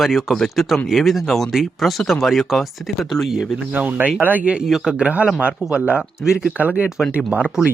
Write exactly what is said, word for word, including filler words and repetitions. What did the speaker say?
వారి యొక్క వ్యక్తిత్వం ఏ విధంగా ఉంది, ప్రస్తుతం వారి యొక్క స్థితిగతులు ఏ విధంగా ఉన్నాయి, అలాగే ఈ యొక్క గ్రహాల మార్పు వల్ల వీరికి కలిగేటువంటి మార్పులు.